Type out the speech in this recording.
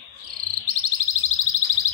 (no speech)